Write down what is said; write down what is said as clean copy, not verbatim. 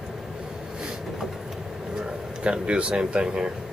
Kind of do the same thing here.